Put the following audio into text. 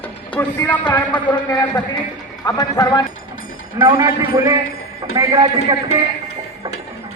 कुस्तीला प्रारंभ करून देण्यासाठी आपण सर्वांनी नवनाथजी फुले, मेघराजी कटके.